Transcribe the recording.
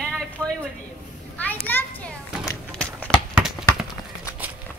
Can I play with you? I'd love to.